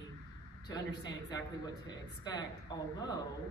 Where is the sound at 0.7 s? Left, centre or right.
Centre.